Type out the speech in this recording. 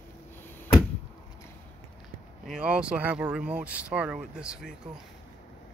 And you also have a remote starter with this vehicle.